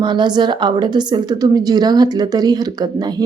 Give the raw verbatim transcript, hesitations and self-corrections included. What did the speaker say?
मला जर आवडत असेल तर तुम्ही जिरं घातलं तरी हरकत नाही.